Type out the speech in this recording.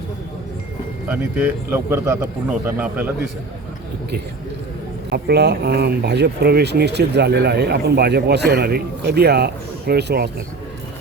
आणि ते लवकरच आता पूर्ण होताना आपल्याला दिसेल. ओके. आपला भाजप प्रवेश निश्चित झालेला आहे. आपण भाजपवासी होणार आहे. कधी हा प्रवेश सोहळा असणार?